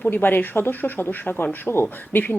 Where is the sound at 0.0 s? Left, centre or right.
Left.